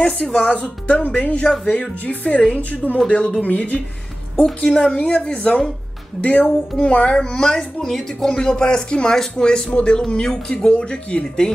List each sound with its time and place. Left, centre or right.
0.0 s speech: centre
0.4 s speech: left
2.7 s speech: left
3.1 s speech: left
4.9 s speech: left
6.2 s speech: left
7.1 s speech: centre